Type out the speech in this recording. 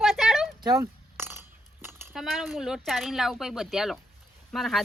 પચાડું. ચમ? તમારો હું લોટ ચારીને લાવું પછી બધ્યા લો. મારા હાથ.